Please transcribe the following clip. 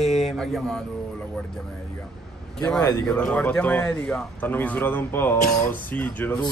Ha chiamato la guardia medica. Che medica? La guardia medica. Ti hanno misurato un po' ossigeno, tutto.